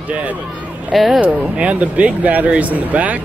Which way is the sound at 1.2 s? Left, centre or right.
Right.